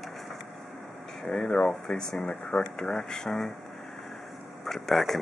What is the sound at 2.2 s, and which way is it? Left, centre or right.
Speech, left.